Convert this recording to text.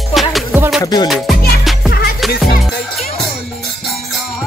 Happy Holi.